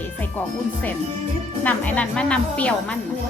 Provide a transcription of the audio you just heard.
ไส้กรอกวุ้นเส้น น้ำไอ้นั่นมันน้ำเปรี้ยวมันน่ะ